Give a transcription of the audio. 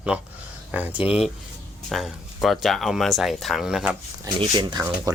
เนาะ ทีนี้ ก็จะเอามาใส่ถังนะครับ อันนี้เป็นถังผล